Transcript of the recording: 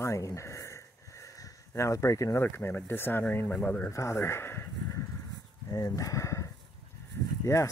Lying. And I was breaking another commandment, dishonoring my mother and father. And yeah,